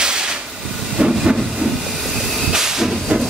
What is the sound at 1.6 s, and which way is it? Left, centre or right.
Train, right.